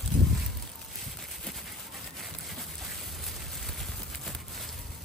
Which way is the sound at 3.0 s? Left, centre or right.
Centre.